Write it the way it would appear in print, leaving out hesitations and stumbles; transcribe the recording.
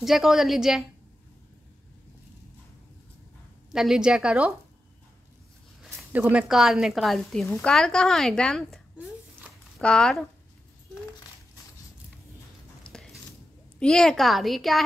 जय करो जल्दी, जय जल्दी जय करो। देखो मैं कार निकालती हूँ। कार कहाँ है ग्रंथ? कार ये है कार। ये क्या?